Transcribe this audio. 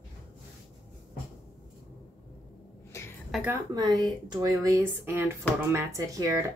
I got my doilies and photo mats adhered.